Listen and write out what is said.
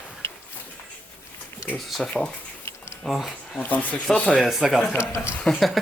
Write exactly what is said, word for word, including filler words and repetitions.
To jest szefo. O, O, tam co to jest zagadka.